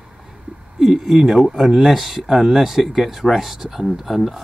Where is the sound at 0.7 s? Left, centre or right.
Centre.